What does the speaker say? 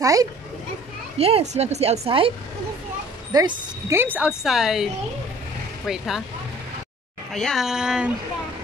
Outside? Yes, you want to see outside? There's games outside. Wait, ha? Ayan.